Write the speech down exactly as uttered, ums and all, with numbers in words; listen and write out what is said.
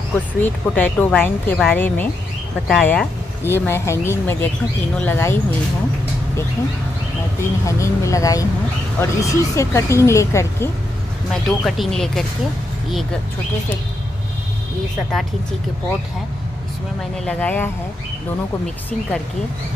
आपको sweet potato wine के बारे में बताया। ये मैं हैंगिंग में देखें तीनों लगाई हुई हूँ। देखें मैं तीन हैंगिंग में लगाई हूँ और इसी से कटिंग लेकर के मैं दो कटिंग लेकर के ये छोटे से ये सात आठ इंची के पॉट हैं, इसमें मैंने लगाया है दोनों को मिक्सिंग करके।